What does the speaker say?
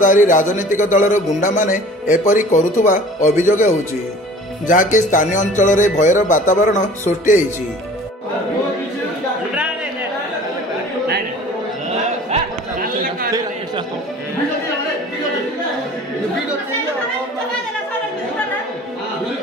ରାଜନୈତିକ ଦଳର ଗୁଣ୍ଡାମାନେ ଏପରି କରୁଥିବା ଅଭିଯୋଗ ହେଉଛି, ଯାହାକି ସ୍ଥାନୀୟ ଅଞ୍ଚଳରେ ଭୟର ବାତାବରଣ ସୃଷ୍ଟି ହେଇଛି।